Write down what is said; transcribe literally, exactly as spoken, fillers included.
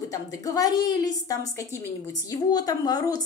Вы там договорились, там с какими-нибудь его там родственниками.